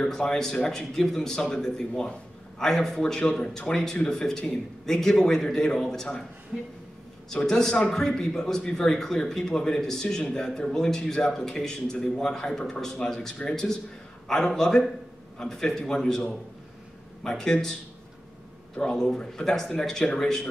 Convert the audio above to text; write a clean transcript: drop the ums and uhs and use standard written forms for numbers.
Clients to actually give them something that they want. I have 4 children, 22 to 15. They give away their data all the time. So it does sound creepy, but let's be very clear. People have made a decision that they're willing to use applications and they want hyper-personalized experiences. I don't love it. I'm 51 years old. My kids, they're all over it. But that's the next generation.